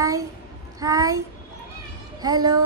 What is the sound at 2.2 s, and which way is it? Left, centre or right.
Speech, centre.